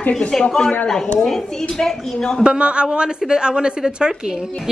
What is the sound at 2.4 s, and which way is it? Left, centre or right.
A woman's voice, right.